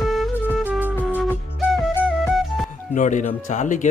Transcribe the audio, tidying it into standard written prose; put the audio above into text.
ನೋಡಿ, ನಮ್ಮ ಚಾರ್ಲಿಗೆ.